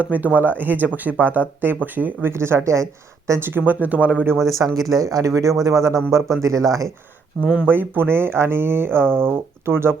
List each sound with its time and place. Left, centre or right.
0.0 s speech: right
3.4 s speech: right
4.4 s speech: right
7.6 s speech: right